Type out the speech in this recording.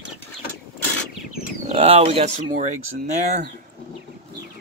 Oh, we got some more eggs in there.